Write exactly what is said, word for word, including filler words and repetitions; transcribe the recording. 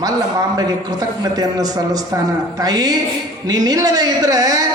ಮಲ್ಲಮಾಂಬೆಗೆ ಕೃತಜ್ಞತೆಯನ್ನು ಸಲ್ಲಿಸ್ತಾನ. ತಾಯಿ, ನೀನಿಲ್ಲದೆ ಇದ್ರೆ.